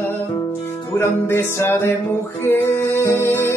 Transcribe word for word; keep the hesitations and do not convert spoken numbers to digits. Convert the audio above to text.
tu grandeza de mujer.